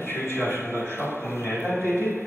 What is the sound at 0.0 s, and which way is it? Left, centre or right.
A man's voice, left.